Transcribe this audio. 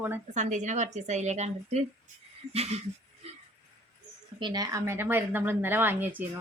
സന്ധ്യച്ചിനെ കുറച്ച് ദിവസമായില്ലേ കണ്ടിട്ട്. പിന്നെ അമ്മേന്റെ മരുന്ന് നമ്മൾ ഇന്നലെ വാങ്ങി വെച്ചിരുന്നു.